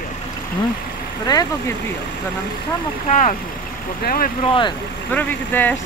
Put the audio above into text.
Predlog je bio da nam samo kažu, podele brojeve, prvih 10.